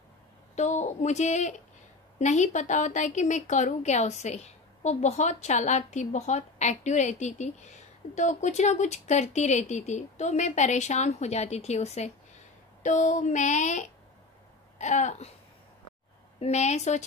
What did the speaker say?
तो मुझे नहीं पता होता है कि मैं करूँ क्या उससे। वो बहुत चालाक थी, बहुत एक्टिव रहती थी, तो कुछ ना कुछ करती रहती थी, तो मैं परेशान हो जाती थी उससे। तो मैं सोचा।